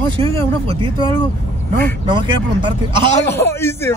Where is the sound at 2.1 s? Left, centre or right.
Centre.